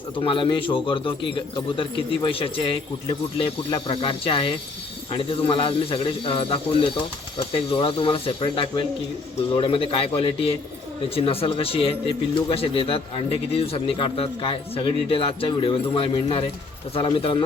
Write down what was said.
तुम्हाला me show करतो की कबूतर किती पैशाचे आहे, कुठले कुठले, कुठल्या प्रकारचे आहे आणि ते तुम्हाला आज मी सगळे दाखवून देतो. प्रत्येक जोडा तुम्हाला सेपरेट दाखवेल की जोड्यामध्ये काय क्वालिटी आहे, त्यांची नसल कशी आहे, ते पिल्लू कसे देतात, अंडे किती दिवसांनी काढतात, काय सगळे डिटेल आजच्या व्हिडिओमध्ये तुम्हाला मिळणार आहे. तर चला मित्रांनो.